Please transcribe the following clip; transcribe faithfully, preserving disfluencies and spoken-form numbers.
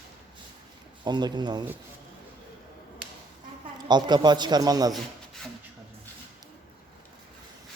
Ondakini de aldık. Alt kapağı çıkarman lazım. Onu çıkaracağım.